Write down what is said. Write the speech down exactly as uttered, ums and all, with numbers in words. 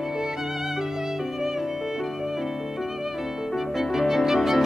(no speech)